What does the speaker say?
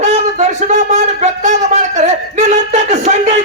ದರ್ಶನ ಮಾಡಿ ಬೆಕ್ಕಾದ ಮಾಡ್ತಾರೆ, ನಿನ್ನಂತಕ್ಕ ಸಂಘ.